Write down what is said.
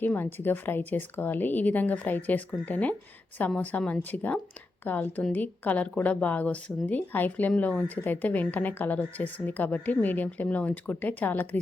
మంచిగా ఫ్రై చేసుకోవాలి. ఈ విధంగా ఫ్రై చేసుకుంటేనే సమోసా మంచిగా కాలుతుంది, కలర్ కూడా బాగా వస్తుంది. హై ఫ్లేమ్లో ఉంచితే అయితే వెంటనే కలర్ వచ్చేస్తుంది. కాబట్టి మీడియం ఫ్లేమ్లో ఉంచుకుంటే చాలా.